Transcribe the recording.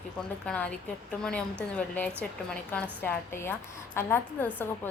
കൊണ്ട് നിൽക്കണം. ആദ്യമൊക്കെ 8 മണിയാകുമ്പോഴത്തേന്, വെള്ളിയാഴ്ച 8 മണിക്കാണ് സ്റ്റാർട്ട് ചെയ്യുക. അല്ലാത്ത ദിവസമൊക്കെ.